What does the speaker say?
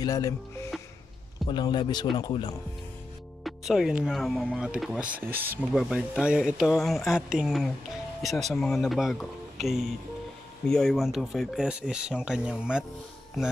Ilalim. Walang labis, walang kulang. So yun nga mga tikwas is magbabalik tayo. Ito ang ating isa sa mga nabago kay Mio i 125S is yung kanyang mat na.